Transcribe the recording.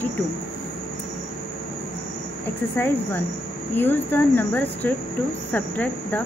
2. Exercise 1. Use the number strip to subtract the